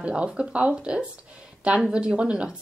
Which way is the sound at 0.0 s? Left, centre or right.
Centre.